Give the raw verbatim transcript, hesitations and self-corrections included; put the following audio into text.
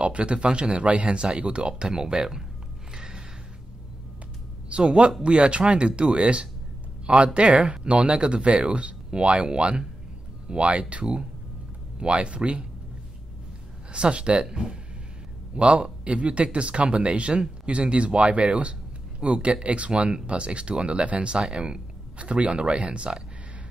Objective function and right hand side equal to optimal value. So what we are trying to do is, are there non-negative values y one, y two, y three, such that, well, if you take this combination using these y values, we'll get x one plus x two on the left hand side and three on the right hand side.